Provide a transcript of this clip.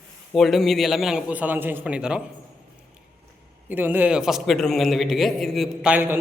Old, மீதி எல்லாமே நாங்கள் புதுசாக தான் சேஞ்ச் பண்ணி தரோம். இது வந்து ஃபஸ்ட் பெட்ரூமுங்க இந்த வீட்டுக்கு. இதுக்கு டாய்லெட் வந்து.